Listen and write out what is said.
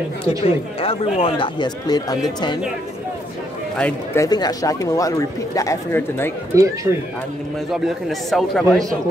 Keeping everyone that he has played under 10. I think that Shaquem will want to repeat that effort here tonight. 8-3. And he might as well be looking to South Trevor.